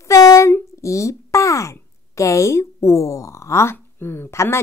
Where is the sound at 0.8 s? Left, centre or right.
Left.